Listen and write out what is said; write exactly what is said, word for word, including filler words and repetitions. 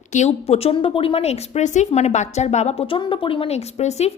কেউ প্রচণ্ড পরিমাণে এক্সপ্রেসিভ, মানে বাচ্চার বাবা প্রচণ্ড পরিমাণে এক্সপ্রেসিভ।